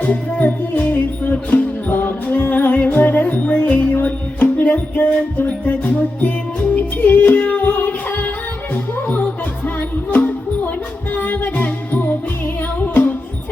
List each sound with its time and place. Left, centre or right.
0.0 s music: left